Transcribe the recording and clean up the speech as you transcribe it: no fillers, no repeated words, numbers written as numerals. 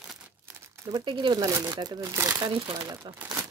दुपट्टे के लिए बंदा ले लेता है, तो दुपट्टा नहीं छोड़ा जाता।